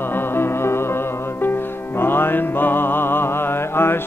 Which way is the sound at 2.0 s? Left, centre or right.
Left.